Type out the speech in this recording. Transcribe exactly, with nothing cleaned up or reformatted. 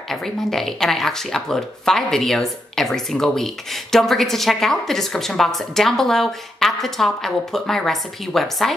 Every Monday, and I actually upload five videos every single week. Don't forget to check out the description box down below. At the top, I will put my recipe website.